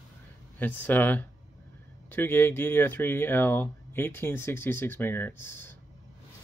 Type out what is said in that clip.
It's 2 gig DDR3L 1866 megahertz.